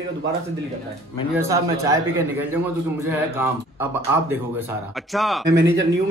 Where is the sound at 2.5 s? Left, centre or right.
Centre.